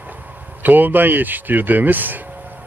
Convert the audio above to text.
Tohumdan yetiştirdiğimiz.